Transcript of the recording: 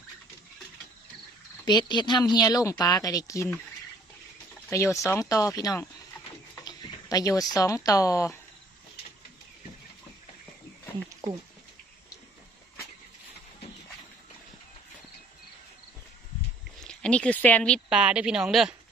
เป็ดเฮ็ดห้ำเฮียลงปลาก็ได้กิน ประโยชน์สองต่อพี่น้อง ประโยชน์สองต่อ กุ้ง อันนี้คือแซนด์วิชปลาเด้อพี่น้องเด้อ